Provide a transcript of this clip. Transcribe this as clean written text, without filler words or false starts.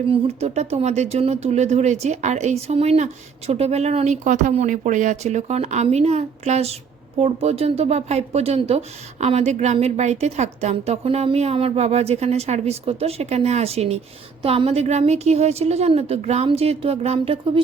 মুহূর্তটা তোমাদের জন্য তুলে ধরেছি। আর এই সময় না ছোটোবেলার অনেক কথা মনে পড়ে যাচ্ছিলো, কারণ আমি না ক্লাস 4 পর্যন্ত বা 5 পর্যন্ত আমাদের গ্রামের বাড়িতে থাকতাম। তখন আমি আমার বাবা যেখানে সার্ভিস করতো সেখানে আসিনি। তো আমাদের গ্রামে কি হয়েছিল জানো তো, গ্রাম যেহেতু, গ্রামটা খুবই